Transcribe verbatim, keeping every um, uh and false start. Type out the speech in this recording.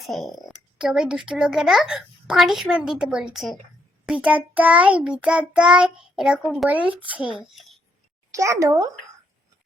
সবাই দুষ্টু লোকেরা পানিশমেন্ট দিতে বলছে, বিচার চাই, বিচার চাই, এরকম বলছে কেন?